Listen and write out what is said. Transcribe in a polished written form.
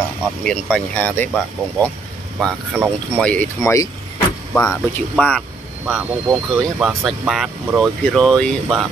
អត់មានបញ្ហាទេបាទបងបងបាទក្នុងថ្មីអីថ្មីបាទដូចជាបាតបាទបងបងឃើញបាទសាច់បាត100%បាទ។